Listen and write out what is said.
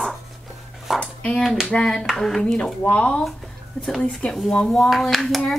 And then, oh, we need a wall. Let's at least get one wall in here.